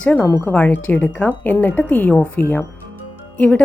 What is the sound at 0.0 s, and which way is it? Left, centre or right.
A woman's voice, left.